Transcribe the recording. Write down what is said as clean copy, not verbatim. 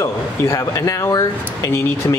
So you have an hour and you need to make